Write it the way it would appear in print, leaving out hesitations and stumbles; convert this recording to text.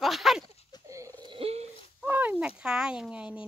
ก่อน โอ้ยแม่ค้ายังไงนี่